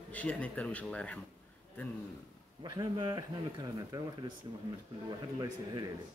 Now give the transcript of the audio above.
ماشي يعني الدرويش الله يرحمه. وحنا ما كرهنا حتى واحد السي محمد، كل واحد الله يسهل عليه.